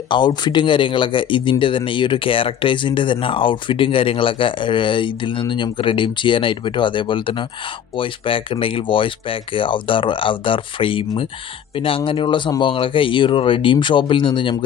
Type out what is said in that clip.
ഔട്ട്ഫിറ്റും കാര്യങ്ങളൊക്കെ ഇതിന്റെ തന്നെ ഈ ഒരു ക്യാരക്ടേഴ്സിന്റെ തന്നെ ഔട്ട്ഫിറ്റും കാര്യങ്ങളൊക്കെ ഇതിൽ നിന്ന് നമുക്ക് റെഡീം ചെയ്യാനായിട്ട് പറ്റും. അതേപോലെ തന്നെ വോയിസ് പാക്ക് ഉണ്ടെങ്കിൽ voice pack, അവതാർ ഫ്രെയിം, പിന്നെ അങ്ങനെയുള്ള സംഭവങ്ങളൊക്കെ ഈ ഒരു റെഡീം ഷോപ്പിൽ നിന്ന് നമുക്ക്.